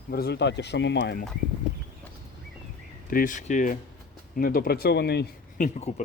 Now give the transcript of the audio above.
В результаті що ми маємо? Трішки недопрацьований Міні Купер.